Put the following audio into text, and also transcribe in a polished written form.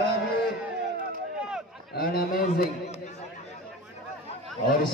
And amazing. और।